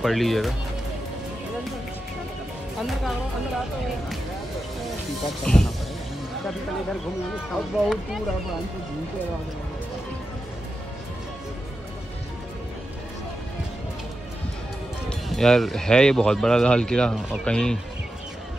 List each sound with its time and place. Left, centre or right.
0.0 s speech: centre
5.4 s speech: centre
15.0 s speech: centre